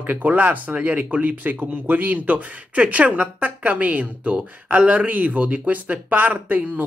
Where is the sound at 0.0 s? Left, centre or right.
Right.